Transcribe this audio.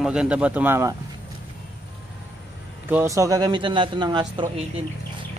Maganda ba tumama? So gagamitin natin ng Astro 18.